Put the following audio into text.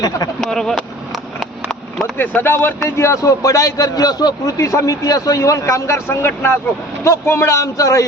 बरोबर. मग ते सदावर्तेजी असो, पडायकरजी असो, कृती समिती असो, इव्हन कामगार संघटना असो, तो कोंबडा आमचा राहील.